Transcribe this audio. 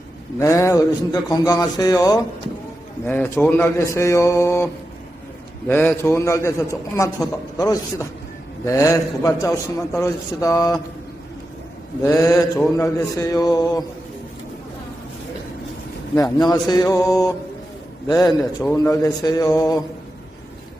네, 어르신들 건강하세요. 네, 좋은 날 되세요. 네, 좋은 날 되세요. 조금만 더 떨어집시다. 네, 두 발자국씩만 떨어집시다. 네, 좋은 날 되세요. 네, 안녕하세요. 네, 네, 좋은 날 되세요.